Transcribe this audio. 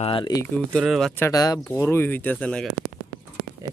আর এই কবুতরের বাচ্চাটা বড়ই হইতেছে না।